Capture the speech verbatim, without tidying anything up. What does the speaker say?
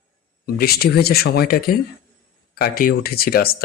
বৃষ্টি ভেজা সময়টাকে কাটিয়ে উঠেছি রাস্তায়।